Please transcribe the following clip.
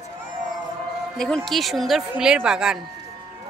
দেখুন কি সুন্দর ফুলের বাগান।